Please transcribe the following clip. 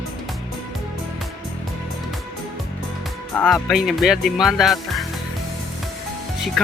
આ ભાઈને 2 દી માંદા હતા.